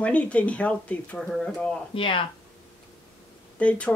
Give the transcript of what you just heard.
Anything healthy for her at all. Yeah. They